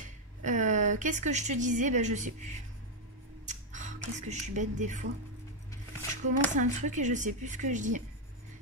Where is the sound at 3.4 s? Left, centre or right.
Right.